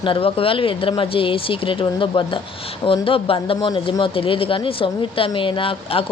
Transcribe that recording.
ఒకవేళ వీరిద్దరి మధ్య ఏ సీక్రెట్ ఉందో బంధమో నిజమో తెలియదు కానీ సంయుక్త మీనా.